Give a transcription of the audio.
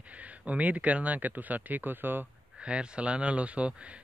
امید کرنا کہ تساں ٹھیک ہوسو، خیر صلاح نال ہوسو۔